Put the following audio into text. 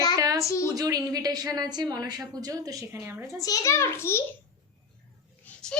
একটা পুজোর ইনভিটেশন আছে, মনসা পুজো, তো সেখানে আমরা যাচ্ছি। সেটা আবার কি?